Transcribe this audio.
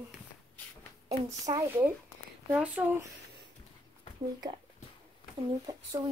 Inside it, but also we got a new pet. So we